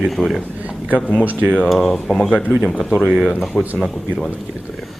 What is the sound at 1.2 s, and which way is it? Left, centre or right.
Speech, right.